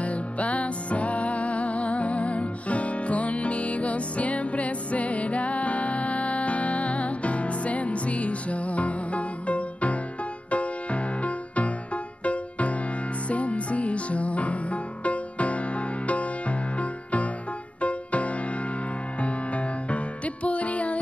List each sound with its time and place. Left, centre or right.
0.0 s music: left